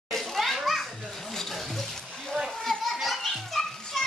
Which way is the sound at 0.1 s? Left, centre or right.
Centre.